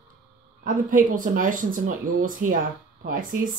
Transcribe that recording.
Other people's emotions are not yours here, Pisces.